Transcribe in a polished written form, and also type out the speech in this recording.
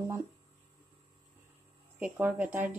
কেকৰ বেটাৰ।